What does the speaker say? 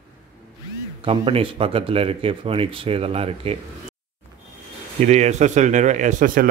Companies பக்கத்தில் இருக்குது, phonics இதெல்லாம் இருக்குது. இது எஸ்எஸ்எல்.